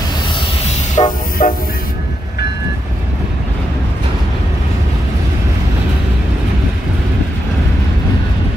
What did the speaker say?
(no speech)